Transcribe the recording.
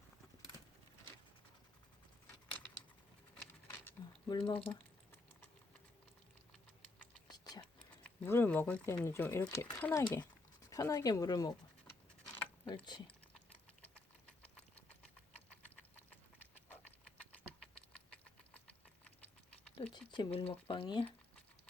물 먹어. 치치야. 물을 먹을 때는 좀 이렇게 편하게, 편하게 물을 먹어. 옳지. 또 치치 물 먹방이야?